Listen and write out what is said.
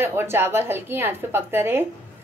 और चावल हल्की आंच पे पकते रहे।